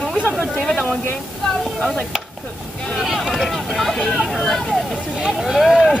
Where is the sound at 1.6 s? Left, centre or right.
Centre.